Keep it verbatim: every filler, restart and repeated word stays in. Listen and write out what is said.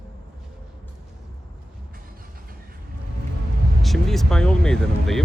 Şimdi İspanyol Meydanı'ndayım.